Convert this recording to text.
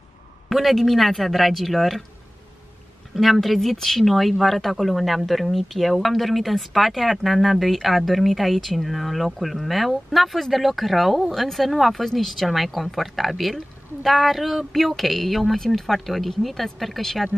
Bună dimineața, dragilor! Ne-am trezit și noi, vă arăt acolo unde am dormit eu. Am dormit în spate, Adnan a dormit aici în locul meu. N-a fost deloc rău, însă nu a fost nici cel mai confortabil, dar e ok, eu mă simt foarte odihnită, sper că și Adnan.